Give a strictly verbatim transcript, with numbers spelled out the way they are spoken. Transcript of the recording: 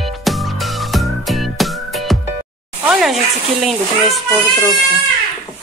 Olha, gente, que lindo que meu esposo trouxe.